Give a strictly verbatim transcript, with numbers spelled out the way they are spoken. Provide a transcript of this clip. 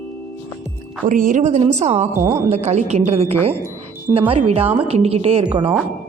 ஒரு இருபது நிமிஷம் ஆகும் இந்த களி கிண்டுறதுக்கு. இந்த மாதிரி விடாமல் கிண்டிக்கிட்டே இருக்கணும்.